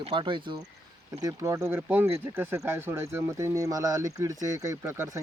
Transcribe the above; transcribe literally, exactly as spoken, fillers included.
पाठवायचो. मग ते प्लॉट वगैरे पाहून घ्यायचे, कसं काय सोडायचं. मग त्यांनी मला लिक्विडचे काही प्रकार सांगितले.